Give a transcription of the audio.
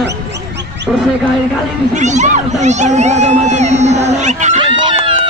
Perseka ini kali ini datang dari belakang masih ini di sana.